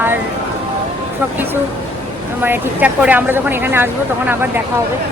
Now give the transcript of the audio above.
আর সব কিছু মানে ঠিকঠাক করে আমরা যখন এখানে আসবো তখন আবার দেখা হবে।